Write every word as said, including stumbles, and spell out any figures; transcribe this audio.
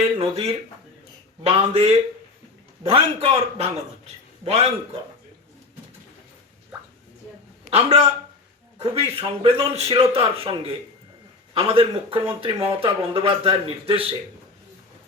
নদীর বাঁধে ভয়ঙ্কর ভাঙন হচ্ছে, ভয়ঙ্কর। আমরা খুবই সংবেদনশীলতার সঙ্গে আমাদের মুখ্যমন্ত্রী মমতা বন্দ্যোপাধ্যায়ের নির্দেশে।